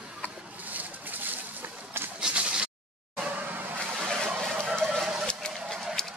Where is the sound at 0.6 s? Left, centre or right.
Right.